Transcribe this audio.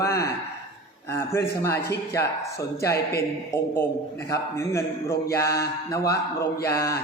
ว่า เพื่อนสมาชิกจะสนใจเป็นองค์นะครับเนื้อเงินลงยานวะลงยา